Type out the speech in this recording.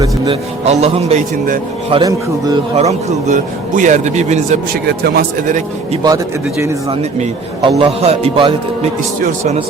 Allah'ın beytinde harem kıldığı, haram kıldığı bu yerde birbirinize bu şekilde temas ederek ibadet edeceğinizi zannetmeyin. Allah'a ibadet etmek istiyorsanız.